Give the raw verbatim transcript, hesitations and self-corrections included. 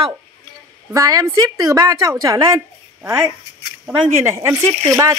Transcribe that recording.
Và em ship từ ba chậu trở lên. Đấy, các bác nhìn này, em ship từ ba.